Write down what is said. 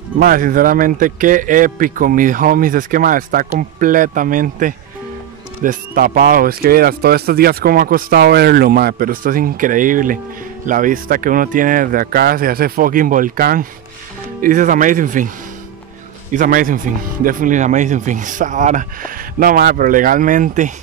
Mae, sinceramente, qué épico, mis homies. Es que, mae, está completamente destapado. Es que vieras todos estos días cómo ha costado verlo, mae, pero esto es increíble. La vista que uno tiene desde acá hacia ese fucking volcán. This is amazing thing. It's amazing thing. Definitely amazing thing. Esa vara. No, mae, pero legalmente.